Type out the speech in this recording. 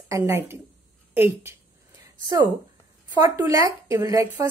and 19, 8. So for 2 lakh, you will write first.